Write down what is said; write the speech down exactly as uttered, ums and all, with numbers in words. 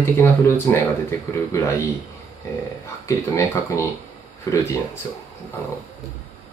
的なフルーツ名が出てくるぐらい、えー、はっきりと明確にフルーティーなんですよ。あの。